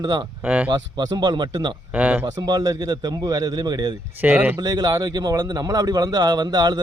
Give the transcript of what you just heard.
தான் பசும்பால் மட்டும்தான். பசும்பால்ல இருக்கிற தெம்பு வேற எதுலயுமே கிடையாது. சரி. பிள்ளைகள் ஆரோக்கியமா வளர்ந்து நம்மளும் அப்படி வளர்ந்து வந்த ஆளு.